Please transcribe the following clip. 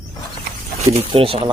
Dito na sa.